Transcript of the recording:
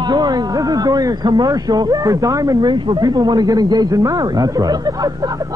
This is during a commercial for diamond rings for people who want to get engaged and married. That's right.